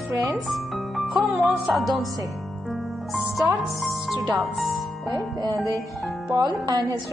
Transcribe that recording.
Friends commence à danser, starts to dance, right? And Paul and his